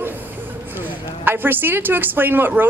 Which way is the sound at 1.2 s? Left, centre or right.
Right.